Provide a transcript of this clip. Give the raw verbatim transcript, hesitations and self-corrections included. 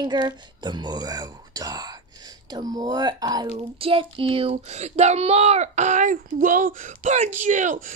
Anger, the more I will die. The more I will get you, the more I will punch you.